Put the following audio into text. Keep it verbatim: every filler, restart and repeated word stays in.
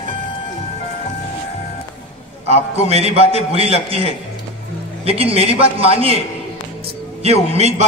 आपको मेरी बातें बुरी लगती है, लेकिन मेरी बात मानिए, ये उम्मीद।